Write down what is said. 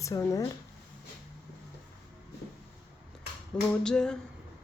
Кондиціонер, лоджія.